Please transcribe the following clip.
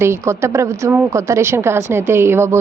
కొత్త ప్రభుత్వం కొత్త రేషన్ కార్డ్స్ని అయితే ఇవ్వబోతుంది.